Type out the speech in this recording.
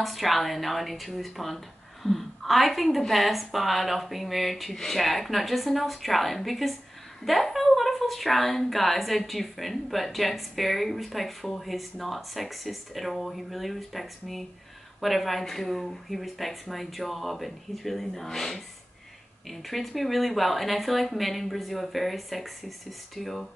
Australian, now I need to respond. I think the best part of being married to Jack, not just an Australian, because there are a lot of Australian guys that are different, but Jack's very respectful. He's not sexist at all. He really respects me. Whatever I do, he respects my job, and he's really nice and treats me really well. And I feel like men in Brazil are very sexist still.